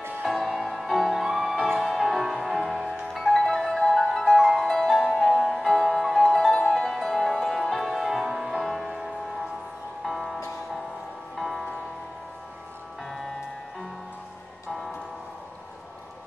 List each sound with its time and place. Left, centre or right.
0.2 s music: centre